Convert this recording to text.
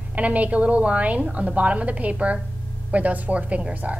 And I make a little line on the bottom of the paper where those four fingers are.